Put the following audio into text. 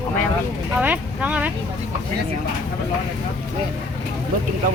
เอาไหม น้องเอาไหม นี่ เมื่อกิน